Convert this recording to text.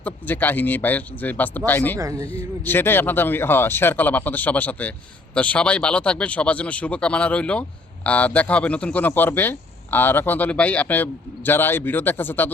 যে কাহিনী, ভাইয়ের যে বাস্তব কাহিনী, সেটাই আপনাদের আমি শেয়ার করলাম আপনাদের সবার সাথে। তো সবাই ভালো থাকবেন, সবার জন্য শুভকামনা রইল। দেখা হবে নতুন কোনো পর্বে। আর রহমত আলী ভাই, আপনি যারা এই ভিডিও দেখতেছে তাদের।